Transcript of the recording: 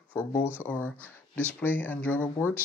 for both our display and driver boards.